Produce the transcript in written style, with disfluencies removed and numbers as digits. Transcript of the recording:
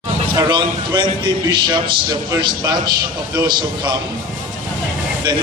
Around 20 bishops, the first batch of those who come. Then